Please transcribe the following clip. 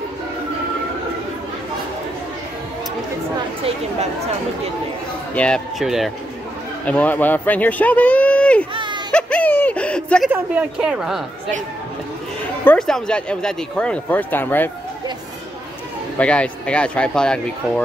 If it's not taken by the time we get there. Yeah, true there. And my friend here, Shelby! Hi! Second time being on camera, huh? Second. Yeah. First time it was at the aquarium the first time, right? Yes. But guys, I got a tripod I can record.